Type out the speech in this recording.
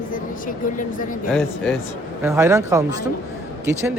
Şey, göllerin üzerine Evet. Ben hayran kalmıştım. Geçen de